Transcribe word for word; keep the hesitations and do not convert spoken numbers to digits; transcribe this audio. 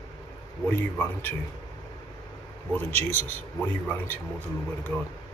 What are you running to more than Jesus? What are you running to more than the Word of God?